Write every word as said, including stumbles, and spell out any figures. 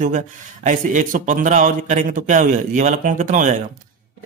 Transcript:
हो गया। ऐसे एक सौ पंद्रह और ये करेंगे तो क्या हो गया, ये वाला कोण कितना हो जाएगा,